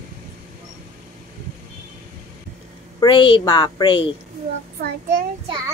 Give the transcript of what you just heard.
Pray ba, pray.